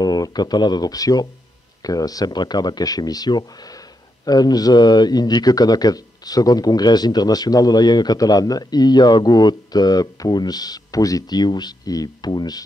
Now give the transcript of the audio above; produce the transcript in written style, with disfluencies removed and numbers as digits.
El català d'adopció, que sempre acaba aquesta emissió, ens indica que en aquest segon Congrés Internacional de la Llengua Catalana hi ha hagut punts positius i punts.